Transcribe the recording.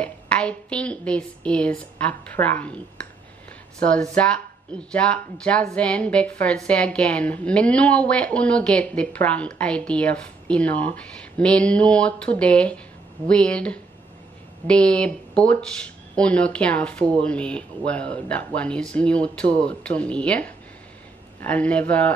I think this is a prank. So Jazen Beckford say again, me know where uno get the prank idea, you know. Me know today with the butch uno can't fool me. Well, that one is new to me. Yeah? I never